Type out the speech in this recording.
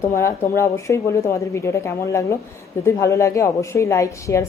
তোমরা অবশ্যই বলবে তোমাদের ভিডিওটা কেমন লাগলো। যদি ভালো লাগে অবশ্যই লাইক, শেয়ার।